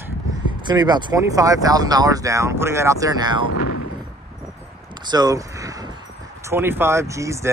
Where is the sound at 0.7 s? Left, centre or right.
Centre.